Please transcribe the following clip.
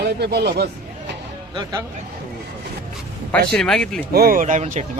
पे बोलो बस. 500 मागितली. हो, डायमंड शेटनी.